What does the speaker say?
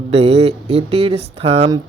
মধ্যে এটির স্থান।